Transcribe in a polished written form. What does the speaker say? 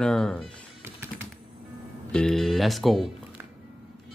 Let's go.